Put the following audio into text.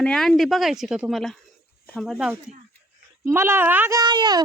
आणि अंडी बघायची का तुम्हाला? थांबा, धावते मला. अगं आय.